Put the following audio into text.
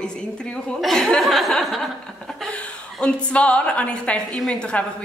Ins Interview kommt. Und zwar habe ich gedacht, ihr müsst doch einfach